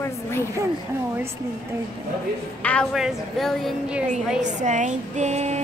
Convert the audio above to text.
Hours later. Hours later. Hours, billion years Are you later. Excited?